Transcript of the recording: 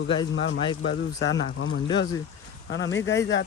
Guys, મારા માં એક બાજુ સા નાખવા માંડ્યો છે અને અમે ગાઈઝ આ.